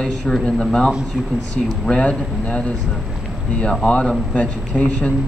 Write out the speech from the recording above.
Glacier in the mountains, you can see red, and that is the autumn vegetation.